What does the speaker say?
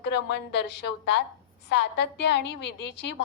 संक्रमण दर्शवतात, सातत्य आणि विधीची.